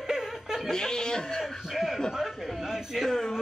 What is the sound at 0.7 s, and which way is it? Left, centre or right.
Speech, centre.